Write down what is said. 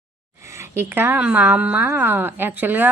ఇక మా అమ్మ యాక్చువల్గా.